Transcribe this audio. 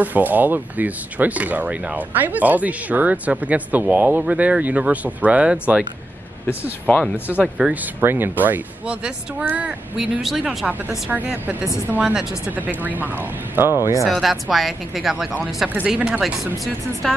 All of these choices are right now. All these shirts up against the wall over there, Universal Threads, like this is fun. This is like very spring and bright. Well, this store, we usually don't shop at this Target, but this is the one that just did the big remodel. Oh, yeah. So that's why I think they got like all new stuff, because they even have like swimsuits and stuff.